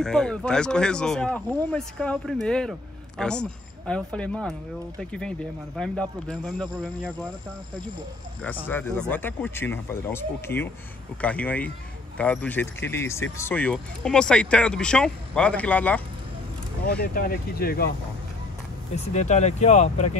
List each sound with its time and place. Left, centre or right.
0.0 s speech: centre
5.8 s speech: centre
8.5 s speech: centre
17.0 s speech: left
18.9 s speech: left